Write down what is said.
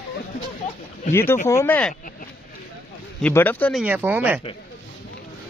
ये तो फोम है, ये बर्फ तो नहीं है, फोम है।